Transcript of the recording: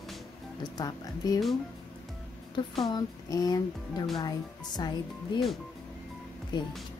The top view, the front, and the right side view. Okay.